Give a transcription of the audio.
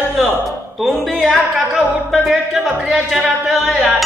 लो, तुम भी यार काका ऊँट पे बैठ के बकरियां चराते हो यार।